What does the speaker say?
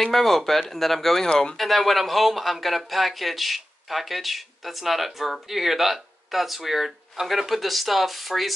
My moped, and then I'm going home. And then when I'm home, I'm gonna package. Package? That's not a verb. You hear that? That's weird. I'm gonna put the stuff for